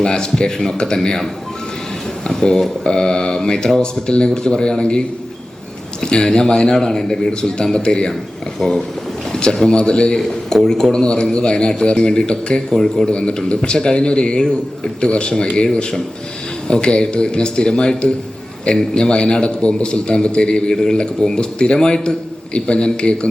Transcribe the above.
ആസ്പിറേഷനൊക്കെ തന്നെയാണ്. അപ്പോൾ മൈത്ര ഹോസ്പിറ്റലിനെ കുറിച്ച് പറയുകയാണെങ്കിൽ, ഞാൻ വയനാടാണ്, എന്റെ വീട് സുൽത്താൻ ബത്തേരിയാണ്. അപ്പോൾ ചെറുപ്പം മുതലേ കോഴിക്കോടെന്ന് പറയുന്നത് വയനാട്ടുകാർക്ക് വേണ്ടിയിട്ടൊക്കെ കോഴിക്കോട് വന്നിട്ടുണ്ട്. പക്ഷേ കഴിഞ്ഞ ഒരു 7-8 വർഷമായി, 7 വർഷം ഒക്കെ ആയിട്ട് ഞാൻ സ്ഥിരമായിട്ട് ഞാൻ വയനാടൊക്കെ പോകുമ്പോൾ, സുൽത്താൻ ബത്തേരി വീടുകളിലൊക്കെ പോകുമ്പോൾ സ്ഥിരമായിട്ട് ഇപ്പം ഞാൻ കേൾക്കുന്ന.